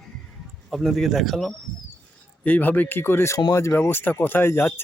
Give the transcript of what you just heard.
আপনাদেরকে দেখালাম এইভাবে কি করে সমাজ ব্যবস্থা কোথায় যাচ্ছে।